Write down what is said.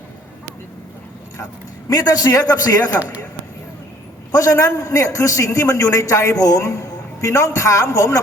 ครับมีแต่เสียกับเสียครับ เพราะฉะนั้นเนี่ยคือสิ่งที่มันอยู่ในใจผม พี่น้องถามผมนะ